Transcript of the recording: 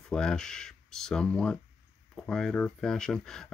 Flash somewhat quieter fashion.